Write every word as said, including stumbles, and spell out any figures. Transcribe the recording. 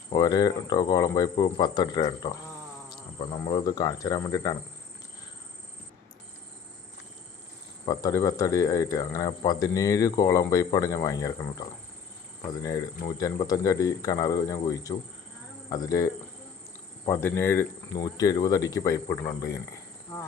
ഓരോ column pipe പത്തടി കേട്ടോ. അപ്പോൾ നമ്മളത് കാണിച്ചു തരാൻ വേണ്ടിയിട്ടാണ്. പത്തടി പത്തടി ആയിട്ട് അങ്ങനെ പതിനേഴ് കോളം പൈപ്പാണ് ഞാൻ വാങ്ങിയിറക്കുന്നത് കേട്ടോ. പതിനേഴ് നൂറ്റി അൻപത്തഞ്ചടി കിണർ ഞാൻ കുഴിച്ചു. അതിൽ പതിനേഴ് നൂറ്റി എഴുപത് അടിക്ക് പൈപ്പ് ഇടുന്നുണ്ട് ഞാൻ.